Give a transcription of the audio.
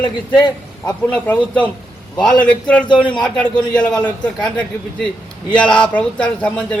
ఇస్తే అప్పుడున్న ప్రభుత్వం వాళ్ళ వ్యక్తులతో మాట్లాడుకొని ఇవాళ వాళ్ళ వ్యక్తుల కాంట్రాక్ట్ ఇప్పించి ఇవాళ ఆ ప్రభుత్వానికి సంబంధించిన.